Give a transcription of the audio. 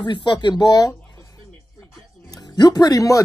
Every fucking bar. You pretty much